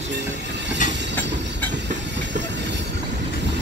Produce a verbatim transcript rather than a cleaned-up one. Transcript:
(no speech)